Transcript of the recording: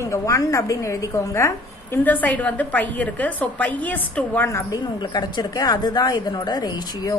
இங்கே 1 அப்படின்னு எழுதிக்கோங்க. இந்த சைடு வந்து பை இருக்கு. So pi is to 1 அப்படின்னு உங்களுக்கு கிடைச்சிருக்கு. அதுதான் இதனோட ரேஷியோ.